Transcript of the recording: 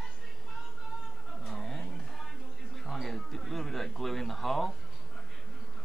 And try and get a little bit of that glue in the hole.